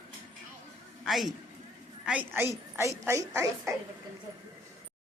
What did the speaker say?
I I I I I I I.